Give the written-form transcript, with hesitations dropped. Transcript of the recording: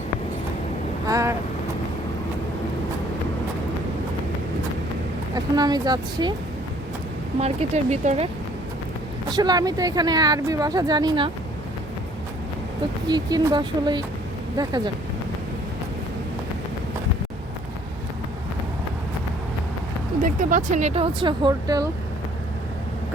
আর এখন আমি যাচ্ছি মার্কেটের ভিতরে। আসলে আমি তো এখানে আরবি ভাষা জানি না, তো কি কিনবো আসলেই দেখা যাক। তো দেখতে পাচ্ছেন এটা হচ্ছে হোটেল।